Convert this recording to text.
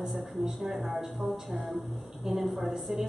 Of Commissioner at Large, full term, in and for the City